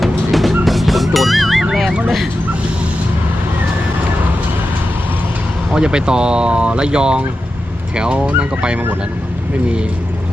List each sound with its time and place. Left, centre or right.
0.0 s music: centre
1.9 s a sound: centre
5.7 s speech: right